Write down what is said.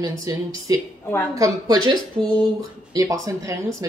Manson, puis c'est comme pas juste pour les personnes trans, mais.